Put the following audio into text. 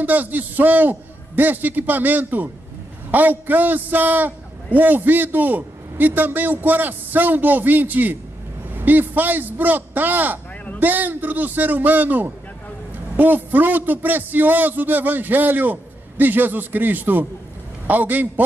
Ondas de som deste equipamento alcança o ouvido e também o coração do ouvinte e faz brotar dentro do ser humano o fruto precioso do Evangelho de Jesus Cristo. Alguém